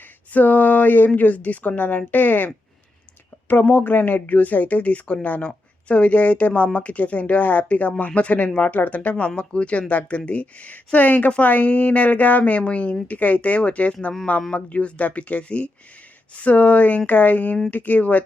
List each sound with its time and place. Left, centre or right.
0.3 s speech: left
3.5 s speech: left